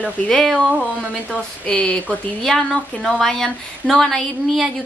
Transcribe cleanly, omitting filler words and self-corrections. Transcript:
Los videos o momentos cotidianos que no van a ir ni a YouTube.